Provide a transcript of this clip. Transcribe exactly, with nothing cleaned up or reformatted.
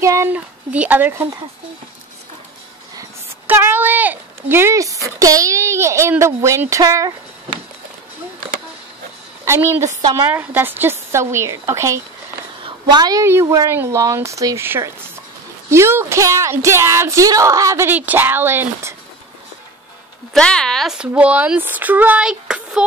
Again, the other contestant. Scarlett, you're skating in the winter? I mean the summer? That's just so weird, okay? Why are you wearing long sleeve shirts? You can't dance! You don't have any talent! That's one strike for